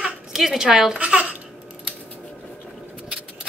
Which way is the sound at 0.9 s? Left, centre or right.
Right.